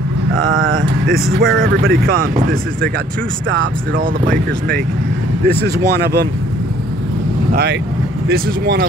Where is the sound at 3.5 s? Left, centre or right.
Right.